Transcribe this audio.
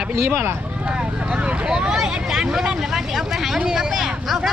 บอีหลีบ่ล่ะ โอ้ย อาจารย์บ่ทันได้ว่าสิเอาไปให้อยู่กาแฟ เอา